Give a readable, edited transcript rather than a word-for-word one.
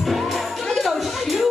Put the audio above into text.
Look at those shoes.